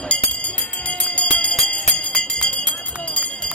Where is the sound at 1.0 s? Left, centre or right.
Left.